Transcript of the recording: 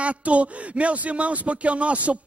Meus irmãos, porque o nosso